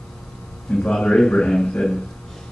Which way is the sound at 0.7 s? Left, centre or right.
Centre.